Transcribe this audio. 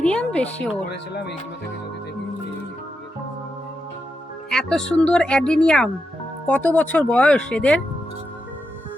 বেশি ওর। করেছিলাম এগুলো থেকে যদি দেখি। এত সুন্দর অ্যাডিনিয়াম, কত বছর বয়স এদের?